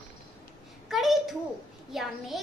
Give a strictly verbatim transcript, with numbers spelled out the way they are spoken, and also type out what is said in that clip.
कड़ी धूप या मेघ।